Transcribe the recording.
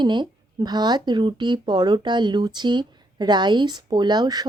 ভাত, রুটি, পরোটা, লুচি, রাইস, পোলাও।